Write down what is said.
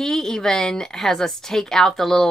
He even has us take out the little